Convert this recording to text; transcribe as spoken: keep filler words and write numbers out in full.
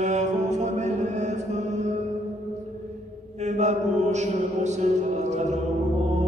Ouvre mes lèvres, et ma bouche annoncera ta louange.